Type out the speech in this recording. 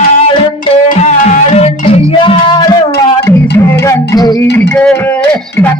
நாளும் தேனாலும் நெய்யாலும் அபிஷேகம் செய்து.